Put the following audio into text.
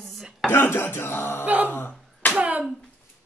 Dun dun dun! Bum, bum.